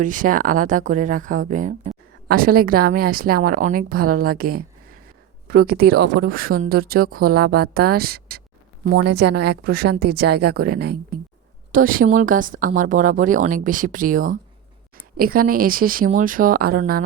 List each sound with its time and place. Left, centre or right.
0.0 s speech: right